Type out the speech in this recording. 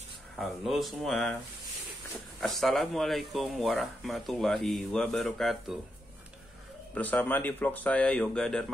Halo semua, Assalamualaikum warahmatullahi wabarakatuh. Bersama di vlog saya Yoga Dharma.